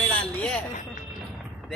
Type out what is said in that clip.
डाल लिए।